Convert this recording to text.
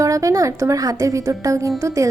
জড়াবে না, আর তোমার হাতের ভিতরটাও কিন্তু তেল।